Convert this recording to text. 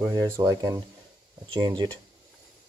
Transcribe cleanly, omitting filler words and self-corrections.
Here, so I can change it.